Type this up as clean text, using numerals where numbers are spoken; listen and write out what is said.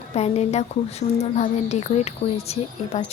প্যান্ডেলটা খুব সুন্দরভাবে ডেকোরেট করেছে।